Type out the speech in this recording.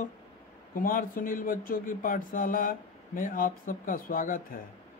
कुमार सुनील बच्चों की पाठशाला में आप सबका स्वागत है।